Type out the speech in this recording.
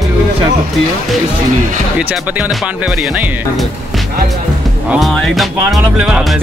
चाय पत्ती है, ये चीनी है। ये चाय पत्ती मतलब पान फ्लेवर ही है ना ये? हाँ, एकदम पान वाला फ्लेवर।